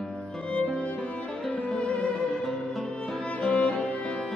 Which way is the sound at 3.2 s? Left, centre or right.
Left.